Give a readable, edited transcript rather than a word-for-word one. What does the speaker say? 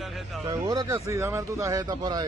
Seguro que sí, dame tu tarjeta por ahí.